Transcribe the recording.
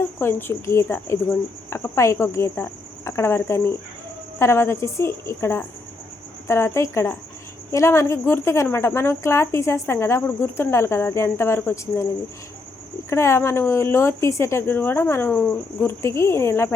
కొంచెం గీత, ఇదిగోండి అక్కడ పైకి ఒక గీత అక్కడ వరకు అని, తర్వాత వచ్చేసి ఇక్కడ, తర్వాత ఇక్కడ, ఇలా మనకి గుర్తుగా అనమాట. మనం క్లాత్ తీసేస్తాం కదా, అప్పుడు గుర్తుండాలి కదా అది ఎంతవరకు వచ్చింది అనేది. ఇక్కడ మనం లోతు తీసేటప్పుడు కూడా మనం గుర్తుకి నేను ఇలా.